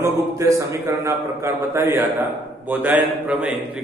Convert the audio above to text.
બ્રહ્મગુપ્તે સમીકરણના પ્રકાર બતાવ્યા હતા. બોધાયન પ્રમેય.